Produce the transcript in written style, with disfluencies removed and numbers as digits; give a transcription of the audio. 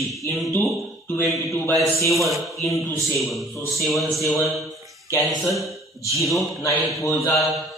Into 22 by 7 into 7. So 7 7 cancel, 0 9 4 are.